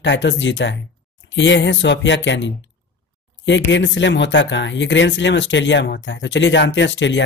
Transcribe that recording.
Titles जीता है। ये है सोफिया केनिन। ये ग्रैंड स्लैम होता कहाँ है? ये ग्रैंड स्लैम ऑस्ट्रेलिया में होता है। तो चलिए जानते हैं ऑस्ट्रेलिया।